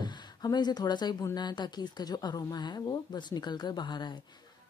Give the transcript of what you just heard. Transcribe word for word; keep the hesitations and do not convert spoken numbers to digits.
हमें इसे थोड़ा सा ही भूनना है ताकि इसका जो अरोमा है वो बस निकल कर बाहर आए।